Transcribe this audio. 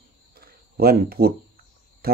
วันพุธ